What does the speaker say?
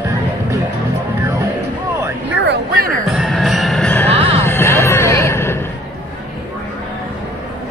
Boy, you're a winner. Wow, that was great.